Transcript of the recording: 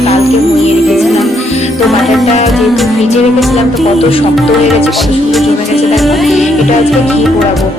কালকে মইয়ে রেখেছিলাম। তো বাটারটা যেহেতু ফ্রিজে রেখেছিলাম তো কত শক্ত হয়ে গেছে, কত সুন্দর জমে গেছে দেখো। এটা আজকে ঘি পোড়াবো।